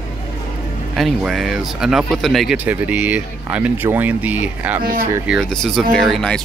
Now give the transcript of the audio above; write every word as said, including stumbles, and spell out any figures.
Anyways, enough with the negativity. I'm enjoying the atmosphere here. This is a very nice